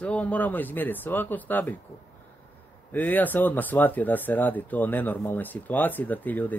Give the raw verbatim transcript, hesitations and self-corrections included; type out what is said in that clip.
Sve ovo moramo izmjeriti, svaku stabiljku. I ja sam odmah shvatio da se radi to o nenormalnoj situaciji, da ti ljudi